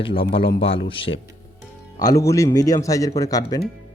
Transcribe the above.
লম্বা লম্বা আলুর শেপ। আলুগুলি মিডিয়াম সাইজের করে কাটবেন।